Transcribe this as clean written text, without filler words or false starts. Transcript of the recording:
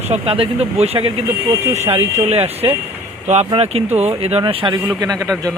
তাদের কিন্তু বৈশাখের কিন্তু প্রচুর শাড়ি চলে আসছে। তো আপনারা কিন্তু এ ধরনের শাড়িগুলো কেনাকাটার জন্য।